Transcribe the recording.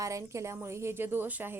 पारायण केल्यामुळे हे जे दोष आहे.